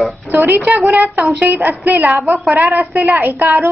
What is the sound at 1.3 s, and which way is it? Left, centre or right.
A woman's voice, right.